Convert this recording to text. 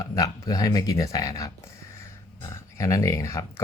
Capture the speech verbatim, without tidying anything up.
ดับเพื่อให้ไม่กินกระแสนะครับ แค่นั้นเองนะครับ